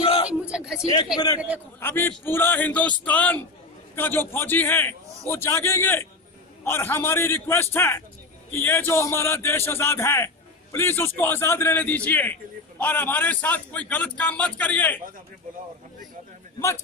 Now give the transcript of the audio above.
मुझे घसीट के एक मिनट, अभी पूरा हिंदुस्तान का जो फौजी है वो जागेंगे और हमारी रिक्वेस्ट है कि ये जो हमारा देश आजाद है, प्लीज उसको आजाद रहने दीजिए और हमारे साथ कोई गलत काम मत करिए, मत।